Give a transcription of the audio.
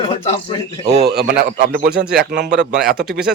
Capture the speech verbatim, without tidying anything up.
ও মানে আপনি বলছেন যে এক নম্বরে মানে এতটি বেশি।